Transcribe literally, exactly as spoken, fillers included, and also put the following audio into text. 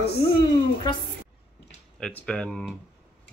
Mmm, crust. It's been.